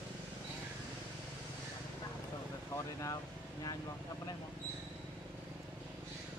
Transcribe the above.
ទៅថតឯណាញ៉ាញមកតែប៉ុណ្ណេះមក។